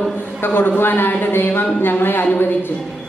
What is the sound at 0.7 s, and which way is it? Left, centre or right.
Speech, left.